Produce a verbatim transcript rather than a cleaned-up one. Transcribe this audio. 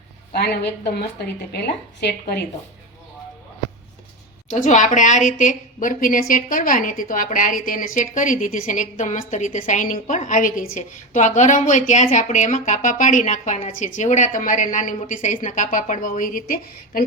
તો આને હું એકદમ મસ્ત રીતે પહેલાં સેટ કરી દઉં. તો જો આપણે આ રીતે બરફીને સેટ કરવાની હતી, તો આપણે આ રીતે એને સેટ કરી દીધી છે અને એકદમ મસ્ત રીતે શાઇનિંગ પણ આવી ગઈ છે. તો આ ગરમ હોય ત્યાં જ આપણે એમાં કાપા પાડી નાખવાના છે, જેવડા તમારે નાની મોટી સાઈઝના કાપા પાડવા હોય એ રીતે, કારણ.